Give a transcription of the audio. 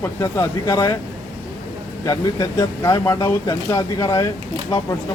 पक्षाचा अधिकार आहे, त्यांनी त्याच्यात काय मांडावं त्यांचा अधिकार आहे. कुठला प्रश्न.